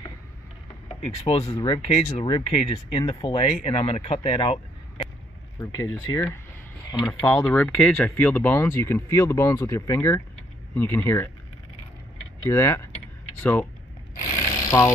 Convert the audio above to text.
Exposes the rib cage. The rib cage is in the fillet, and I'm going to cut that out. Rib cage is here. I'm going to follow the rib cage. I feel the bones. You can feel the bones with your finger, and you can hear it. Hear that? So follow.